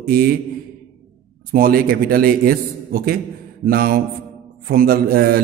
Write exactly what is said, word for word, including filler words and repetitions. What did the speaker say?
A small a capital A S. Okay, now from the uh,